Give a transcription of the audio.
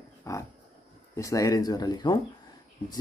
R. यसलाई arrange गरेर लेखौँ।